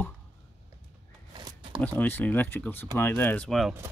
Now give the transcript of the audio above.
That's obviously electrical supply there as well.